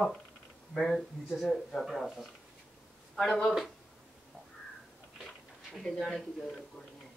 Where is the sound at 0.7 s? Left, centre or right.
Centre.